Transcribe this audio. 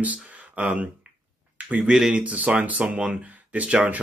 We really need to sign someone this January.